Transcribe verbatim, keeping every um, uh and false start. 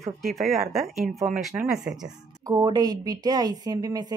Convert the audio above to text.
Fifty five are the informational messages. Code eight bit I C M P message.